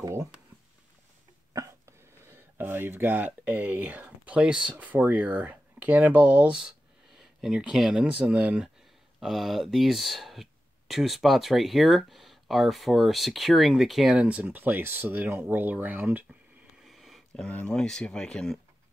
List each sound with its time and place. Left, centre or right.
1.5 s a sound: right
1.9 s speech: right
9.2 s speech: centre
14.1 s speech: centre
16.8 s a sound: centre
17.5 s speech: centre